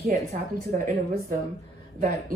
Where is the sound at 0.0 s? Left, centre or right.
Right.